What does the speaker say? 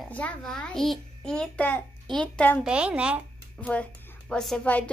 Já vai. E também, né, você vai.